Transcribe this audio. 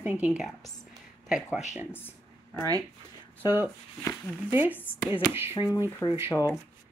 Thinking caps type questions. All right. So this is extremely crucial.